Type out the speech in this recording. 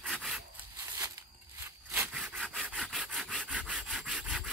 (no speech)